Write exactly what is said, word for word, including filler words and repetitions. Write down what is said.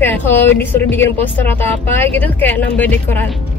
Kayak kalau disuruh bikin poster atau apa gitu, kayak nambah dekorasi.